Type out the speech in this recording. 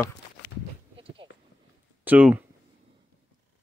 2.